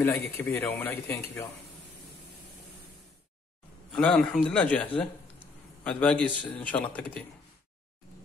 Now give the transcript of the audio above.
ملعقة كبيرة وملعقتين كبيرة. الآن الحمد لله جاهزة، عاد باقي إن شاء الله التقديم.